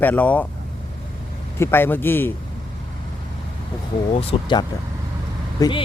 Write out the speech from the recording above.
8 ล้อ ที่ไปเมื่อกี้ โอ้โห สุดจัดอะ เฮ้ย